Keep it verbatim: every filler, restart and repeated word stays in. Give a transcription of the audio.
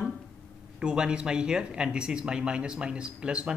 two one is my here, and this is my minus minus plus one.